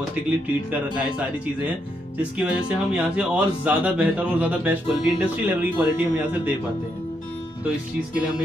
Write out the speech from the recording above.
Treat कर रखा है, सारी चीजें हैं, जिसकी वजह से हम यहाँ से और ज्यादा बेहतर और ज्यादा best quality, industry level की क्वालिटी हम यहाँ से दे पाते हैं। तो इस चीज के लिए हमने।